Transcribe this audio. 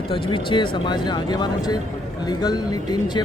તજવીજ છે, સમાજના આગેવાનો છે, લીગલની ટીમ છે.